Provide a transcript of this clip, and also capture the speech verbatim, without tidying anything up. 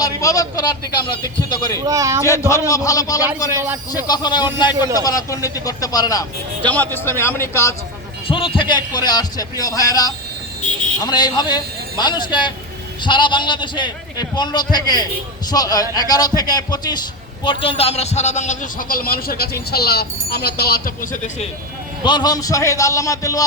ইবাদত করার দিকে আমরা দীক্ষিত করি। যে ধর্ম ভালো পালন করে সে কখনোই অন্যায় করতে পারে না, দুর্নীতি করতে পারে না। জামাত ইসলামী এমনই কাজ শুরু থেকে করে আসছে। প্রিয় ভাইয়েরা, আমরা এইভাবে মানুষকে সারা বাংলাদেশে এই পনেরো থেকে এগারো থেকে পঁচিশ পর্যন্ত আমরা সারা বাংলাদেশের সকল মানুষের কাছে ইনশাল্লাহ আমরা দাওয়াতটা পৌঁছে দিয়েছি। মরহুম শহীদ আল্লামা দেলোয়ার।